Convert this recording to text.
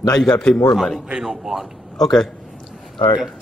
Now you got to pay more money. I won't pay no bond. Okay. All right.